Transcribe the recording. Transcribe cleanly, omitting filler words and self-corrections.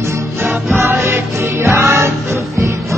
La madre cría a sus hijos.